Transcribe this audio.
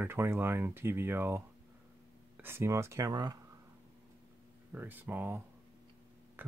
120 line TVL CMOS camera, very small.